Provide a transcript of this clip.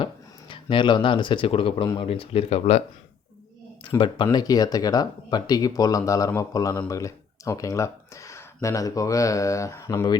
நேரில் வந்து அனுசரித்து கொடுக்கப்படும் அப்படின்னு சொல்லியிருக்காப்புல. பட் பண்ணைக்கு ஏற்ற கிடா, பட்டிக்கு போடலாம், தாராளமாக போடலாம் நண்பர்களே. ஓகேங்களா? தென் அது போக நம்ம.